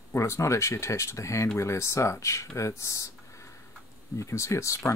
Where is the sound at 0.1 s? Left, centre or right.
Left.